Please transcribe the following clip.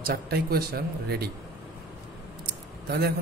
চারটা equation ready. তাহলে এখন